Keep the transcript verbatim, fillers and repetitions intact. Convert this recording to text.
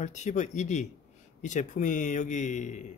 알티브 이디 이 제품이 여기.